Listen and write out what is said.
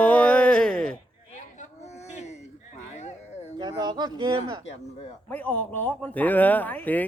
ย แกบอกก็เกมอ่ะ แก่นเลยอ่ะ ไม่ออกหรอกมัน ตีเถอะตี